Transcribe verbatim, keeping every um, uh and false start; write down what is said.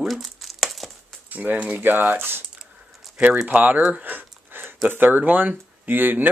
And then we got Harry Potter, the third one. You know.